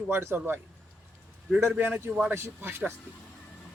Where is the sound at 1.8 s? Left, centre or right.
Right.